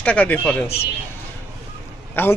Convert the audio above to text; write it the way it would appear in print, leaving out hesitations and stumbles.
টাকা ডিফারেন্স। এখন।